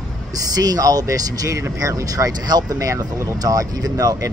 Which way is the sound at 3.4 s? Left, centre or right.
Right.